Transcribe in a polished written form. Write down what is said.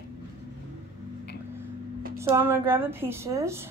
So I'm going to grab the pieces.